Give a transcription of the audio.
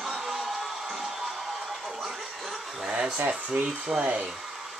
That's that free play.